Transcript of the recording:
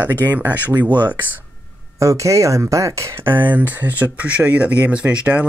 That the game actually works. Okay, I'm back, and to show you that the game has finished downloading.